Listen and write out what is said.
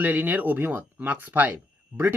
লেনিনের অভিমত, marks 5। British.